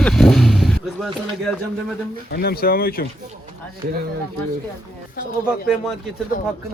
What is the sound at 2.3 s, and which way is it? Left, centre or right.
Speech, left.